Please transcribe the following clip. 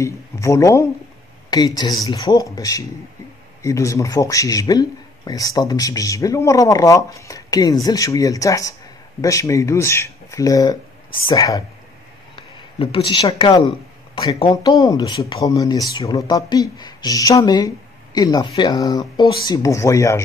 Volant كيتهز الفوق باش يدوز من فوق شي جبل ما يصطدمش بالجبل، ومرة مرة كينزل شوية لتحت باش ما يدوزش في السحاب. Le petit chacal, très content de se promener sur le tapis, jamais il n'a fait un aussi beau voyage.